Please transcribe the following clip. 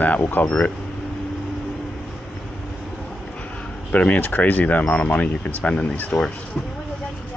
That will cover it. But I mean, it's crazy the amount of money you can spend in these stores.